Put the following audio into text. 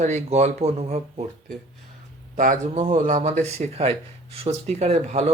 এই গল্প অনুভব করতে। তাজমহল আমাদের শেখায় সত্যিকারের ভালো।